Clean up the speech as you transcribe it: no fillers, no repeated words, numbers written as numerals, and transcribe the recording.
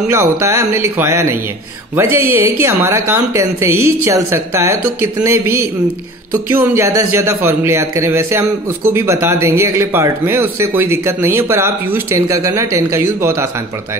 होता है, हमने लिखवाया नहीं है। वजह यह है कि हमारा काम टेन से ही चल सकता है, तो कितने भी, तो क्यों हम ज़्यादा से ज़्यादा फॉर्मूले याद करें। वैसे हम उसको भी बता देंगे अगले पार्ट में, उससे कोई दिक्कत नहीं है, पर आप यूज़ टेन का करना, टेन का यूज़ बहुत आसान पड़ता है।